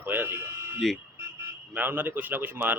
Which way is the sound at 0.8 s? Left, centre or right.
Centre.